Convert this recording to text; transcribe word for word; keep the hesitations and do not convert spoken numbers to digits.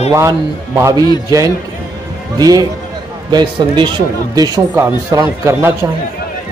भगवान महावीर जैन के दिए गए संदेशों, उद्देश्यों का अनुसरण करना चाहिए।